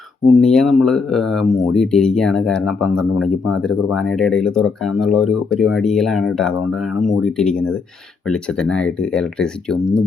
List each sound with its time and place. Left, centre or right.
0.3 s speech: centre